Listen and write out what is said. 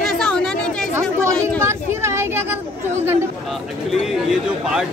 ऐसा होना नहीं चाहिए। हम 2 दिन बाद फिर आएंगे अगर 24 घंटे। एक्चुअली ये जो पार्ट।